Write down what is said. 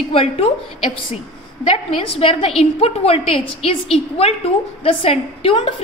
Equal to FC. That means where the input voltage is equal to the tuned.